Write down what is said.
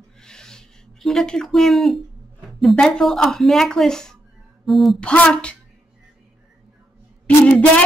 Şimdi klikujemy The Battle of Miracles Part 1'de.